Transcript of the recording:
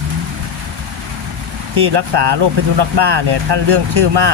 ที่รักษาโรคพิษสุนัขบ้าเนี่ยท่านเรื่องชื่อมาก